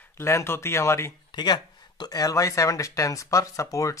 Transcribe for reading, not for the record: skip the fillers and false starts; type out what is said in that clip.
Length होती है हमारी, ठीक है। तो L/7 distance पर सपोर्ट।